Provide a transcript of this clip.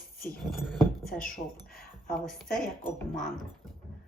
Це шов. А ось це як обман.